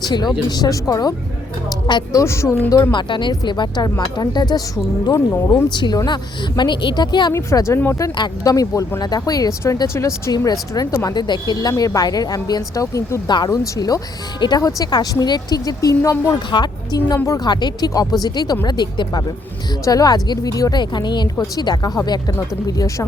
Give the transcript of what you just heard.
ছিল, বিশ্বাস করো এত সুন্দর মাটনের ফ্লেভারটা, আর মাটনটা যা সুন্দর নরম ছিল না, মানে এটাকে আমি ফ্রোজেন মটন একদমই বলবো না। দেখো এই রেস্টুরেন্টটা ছিল স্ট্রিম রেস্টুরেন্ট, তোমাদের দেখিয়ে দিলাম। এর বাইরের অ্যাম্বিয়েন্সটাও কিন্তু দারুণ ছিল। এটা হচ্ছে কাশ্মীরের ঠিক যে 3 নম্বর ঘাট, 3 নম্বর ঘাটের ঠিক অপোজিটেই তোমরা দেখতে পাবে। চলো আজকের ভিডিওটা এখানেই এন্ড করছি, দেখা হবে একটা নতুন ভিডিওর সঙ্গে।